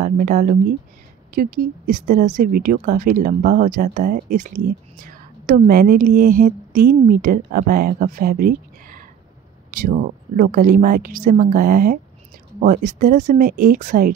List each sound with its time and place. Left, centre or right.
0.0 s speech: right